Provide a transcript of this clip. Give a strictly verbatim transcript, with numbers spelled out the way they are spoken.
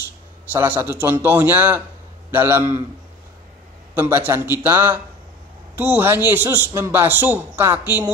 Salah satu contohnya dalam pembacaan kita, Tuhan Yesus membasuh kaki.